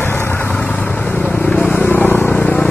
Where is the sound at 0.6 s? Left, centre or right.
Left.